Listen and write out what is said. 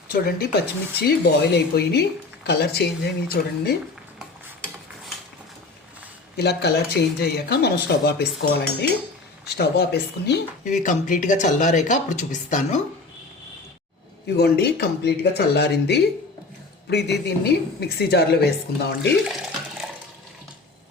చూడండి, పచ్చిమిర్చి బాయిల్ అయిపోయి కలర్ చేంజ్ అయినాయి చూడండి. ఇలా కలర్ చేంజ్ అయ్యాక మనం స్టవ్ ఆపేసుకోవాలండి. స్టవ్ ఆపేసుకుని ఇవి కంప్లీట్గా చల్లారాక అప్పుడు చూపిస్తాను. ఇదిగోండి, కంప్లీట్గా చల్లారింది. ఇప్పుడు దీన్ని మిక్సీ జార్లో వేసుకుందామండి.